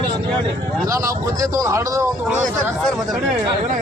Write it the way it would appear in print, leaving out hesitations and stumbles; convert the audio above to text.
ಇಲ್ಲ, ನಾವು ಗುದ್ಲಿ ತಗೊಂಡು ಹಡದ ಒಂದು. ಸರ್.